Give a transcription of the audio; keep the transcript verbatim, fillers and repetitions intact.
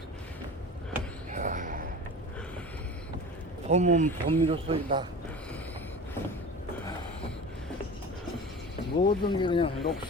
봄은 봄이로서이다. 모든 게 그냥 녹.